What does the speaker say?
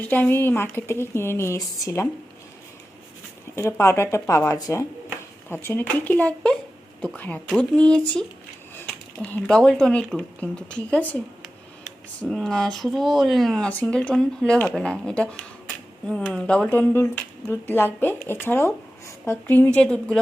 এটা আমি মার্কেট থেকে কিনে নিয়ে এসেছিলাম। এটা পাউডারটা পাওয়া যায়। তার জন্য কী কী লাগবে? দুখানা দুধ নিয়েছি, ডবল টোনের দুধ কিন্তু, ঠিক আছে? শুধু সিঙ্গেল টোন হলে হবে না, এটা ডবল টোন দুধ লাগবে। এছাড়াও বা ক্রিমি যে দুধগুলো।